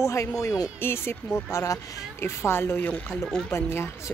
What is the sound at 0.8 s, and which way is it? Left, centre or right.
Speech, left.